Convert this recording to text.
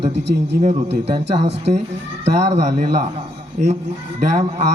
पद्धतीचे इंजिनियर होते, त्यांच्या हस्ते तयार झालेला एक डॅम.